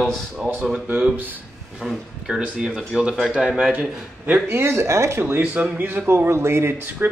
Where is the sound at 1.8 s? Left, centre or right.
Centre.